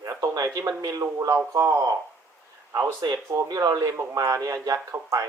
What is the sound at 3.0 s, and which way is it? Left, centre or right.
Speech, right.